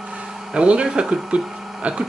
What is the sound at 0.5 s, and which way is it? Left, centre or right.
Speech, right.